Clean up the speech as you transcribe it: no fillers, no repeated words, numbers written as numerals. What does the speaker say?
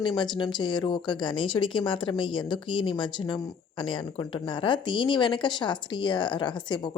నిమజ్జనం చేయరు? ఒక గణేశుడికి మాత్రమే ఎందుకు ఈ నిమజ్జనం అని అనుకుంటున్నారా? దీని వెనక శాస్త్రీయ రహస్యం.